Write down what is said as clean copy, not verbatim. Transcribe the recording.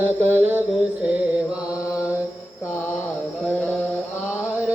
सकल सेवा काकड.